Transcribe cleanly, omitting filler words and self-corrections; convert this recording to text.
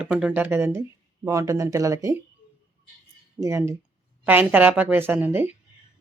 ఆడుకుంటుంటారు కదండి, బాగుంటుందండి పిల్లలకి. ఇదిగండి పైన కరివేపాకు వేసానండి.